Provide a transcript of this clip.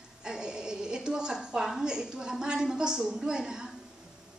ไอ้ตัวขัดขวางไอ้ตัวธรรมะนี่มันก็สูงด้วยนะคะ